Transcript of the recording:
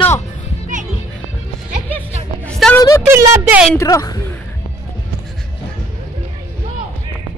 No. Stanno tutti là dentro.